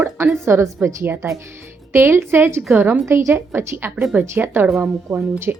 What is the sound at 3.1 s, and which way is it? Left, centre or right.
A woman's voice, right.